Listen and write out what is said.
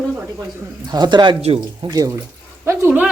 સોટી પડશે. હાથ રાખજો, હું કેવું? પણ ચૂલો.